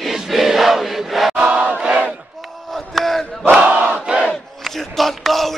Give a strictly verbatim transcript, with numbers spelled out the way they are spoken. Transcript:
باطل باطل. مشير طنطاوي.